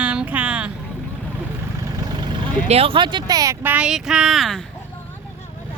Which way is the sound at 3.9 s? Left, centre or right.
Centre.